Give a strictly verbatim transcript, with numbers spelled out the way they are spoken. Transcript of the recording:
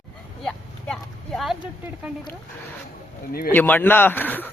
ಯಾರು ಜುಟ್ಟು ಹಿಡ್ಕೊಂಡಿದ್ರು? ನಿಮ್ಮ ಅಣ್ಣ.